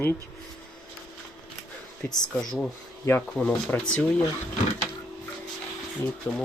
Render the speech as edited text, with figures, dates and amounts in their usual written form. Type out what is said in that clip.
Підскажу, як воно працює і тому.